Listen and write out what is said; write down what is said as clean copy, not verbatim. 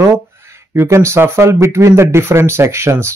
So you can shuffle between the different sections.